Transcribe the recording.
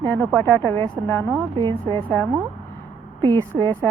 నేను పొటాటో వేస్తున్నాను, బీన్స్ వేసాము, పీస్ వేసాము.